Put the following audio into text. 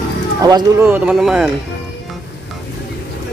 Awas dulu teman-teman.